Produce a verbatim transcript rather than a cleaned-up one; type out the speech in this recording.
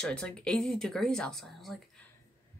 It's like eighty degrees outside. I was like,